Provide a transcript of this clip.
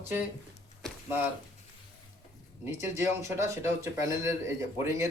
হচ্ছে আপনার নিচের যে অংশটা সেটা হচ্ছে প্যানেলের এই যে বোরিংয়ের।